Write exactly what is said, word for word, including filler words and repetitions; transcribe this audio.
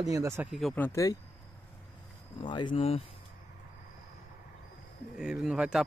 Linha dessa aqui que eu plantei, mas não, ele não vai estar.